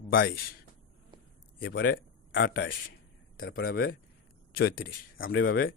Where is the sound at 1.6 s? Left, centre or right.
Left.